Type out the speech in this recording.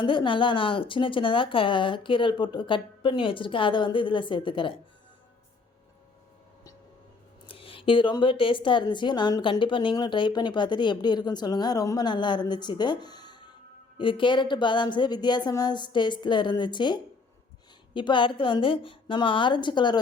வந்து நல்லா நான் சின்ன சின்னதாக கீரல் போட்டு கட் பண்ணி வச்சுருக்கேன். அதை வந்து இதில் சேர்த்துக்கிறேன். இது ரொம்ப டேஸ்ட்டாக இருந்துச்சு. நான் கண்டிப்பாக நீங்களும் ட்ரை பண்ணி பார்த்துட்டு எப்படி இருக்குன்னு சொல்லுங்கள். ரொம்ப நல்லா இருந்துச்சு இது. இது கேரட்டு பாதாம் சேர்த்து வித்தியாசமாக டேஸ்ட்டில் இருந்துச்சு. இப்போ அடுத்து வந்து நம்ம ஆரஞ்சு கலர்.